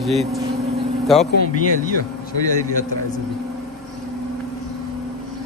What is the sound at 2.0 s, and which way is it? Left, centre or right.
Speech, left.